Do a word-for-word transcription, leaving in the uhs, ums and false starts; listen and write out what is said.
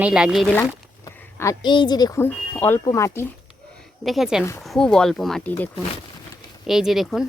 লাগিয়ে দিলাম। আর এই যে দেখুন অল্প মাটি, দেখেছেন, খুব অল্প মাটি দেখুন, এই যে দেখুন।